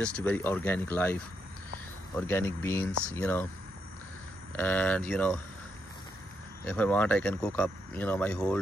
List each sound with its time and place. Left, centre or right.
0.0 s speech: centre
4.6 s speech: centre
6.6 s speech: centre